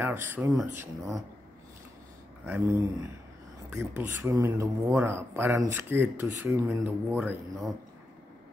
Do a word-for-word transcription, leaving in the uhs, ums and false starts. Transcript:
Are swimmers, you know. I mean, people swim in the water, but I'm scared to swim in the water, you know.